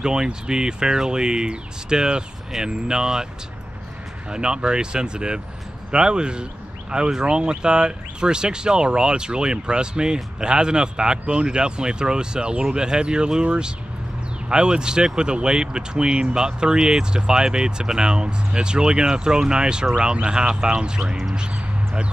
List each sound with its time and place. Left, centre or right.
0.0 s speech: right
4.3 s speech: right